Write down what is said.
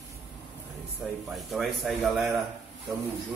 É isso aí, pai. Então é isso aí, galera. Tamo junto.